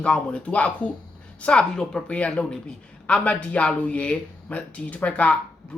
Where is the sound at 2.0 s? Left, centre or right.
Left.